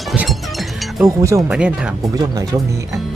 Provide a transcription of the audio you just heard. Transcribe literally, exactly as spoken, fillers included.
คุณผู้ชม เออคุณผู้ชมอันนี้ถามคุณผู้ชมหน่อยช่วงนี้อัน